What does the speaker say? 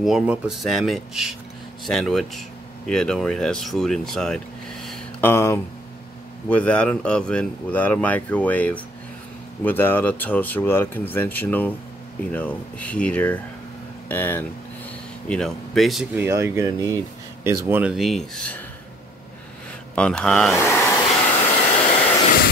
Warm up a sandwich. Yeah, don't worry, it has food inside. Without an oven, without a microwave, without a toaster, without a conventional, heater, and basically all you're gonna need is one of these on high.